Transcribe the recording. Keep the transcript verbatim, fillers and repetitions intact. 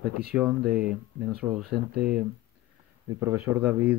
Petición de, de nuestro docente, el profesor David.